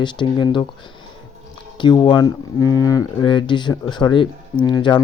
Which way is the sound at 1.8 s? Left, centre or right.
Centre.